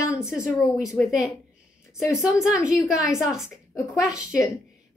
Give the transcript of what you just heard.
Answers are always within. So sometimes you guys ask a question,